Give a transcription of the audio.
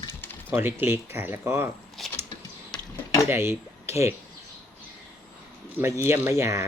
ห่อเล็กๆค่ะ แล้วก็ เมื่อใดแขก มาเยี่ยมมายา